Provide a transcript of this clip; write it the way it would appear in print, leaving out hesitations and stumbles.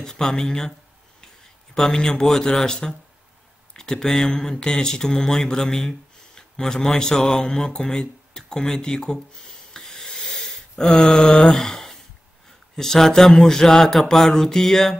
Para a minha e para a minha boa trasta, que também tem sido uma mãe para mim, mas mãe só há uma, como eu digo. Já estamos a acabar o dia.